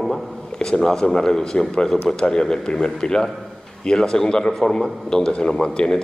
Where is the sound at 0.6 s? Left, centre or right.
Centre.